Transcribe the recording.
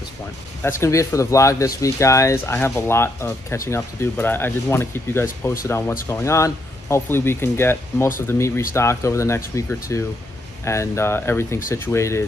This point. That's gonna be it for the vlog this week, guys. I have a lot of catching up to do, but I did want to keep you guys posted on what's going on. Hopefully we can get most of the meat restocked over the next week or two and everything situated.